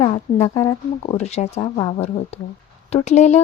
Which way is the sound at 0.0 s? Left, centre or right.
Left.